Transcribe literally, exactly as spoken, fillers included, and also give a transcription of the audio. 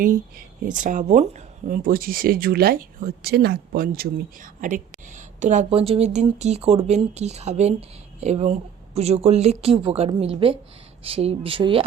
শ্রাবণ পঁচিশে জুলাই হচ্ছে নাগপঞ্চমী। আরেক তো নাগপঞ্চমীর দিন কী করবেন, কী খাবেন এবং পুজো করলে কী উপকার মিলবে সেই বিষয়ে।